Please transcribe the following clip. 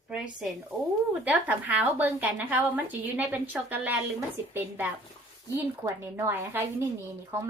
Present โอ้เดี๋ยวถามหาว่าเบิ่งกันนะคะ ว่ามันจะอยู่ในเป็นช็อกโกแลตหรือมันสิเป็นแบบยีนขวดน้อยๆนะคะอยู่ในนี้นี่ของ